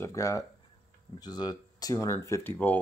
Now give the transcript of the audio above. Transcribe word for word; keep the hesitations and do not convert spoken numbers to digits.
I've got, which is a two hundred fifty volt.